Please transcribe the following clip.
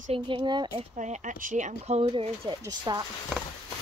Thinking though, if I actually am cold or is it just that.